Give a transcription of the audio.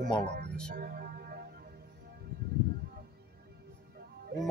Humalavesi.